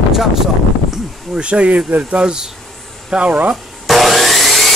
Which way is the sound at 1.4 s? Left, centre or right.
Right.